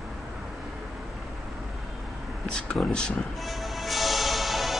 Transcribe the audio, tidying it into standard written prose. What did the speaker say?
Let's go listen.